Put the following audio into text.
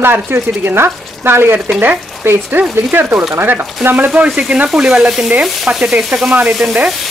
അരച്ച് വെച്ചിരിക്കുന്ന നാളികേരത്തിന്റെ പേസ്റ്റ് ഇതിലേക്ക് ചേർത്ത് കൊടുക്കണം കേട്ടോ. നമ്മളിപ്പോൾ ഒഴിച്ചിരിക്കുന്ന പുളിവെള്ളത്തിന്റെയും പച്ച ടേസ്റ്റൊക്കെ മാറിയിട്ടുണ്ട്.